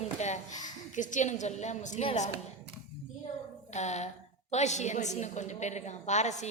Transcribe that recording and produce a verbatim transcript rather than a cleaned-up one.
கிறிஸ்டியனும் சொல்லல, முஸ்லீமும் சொல்லல. பர்ஷியன்ஸ்னு கொஞ்சம் பேர் இருக்காங்க, பாரசீ.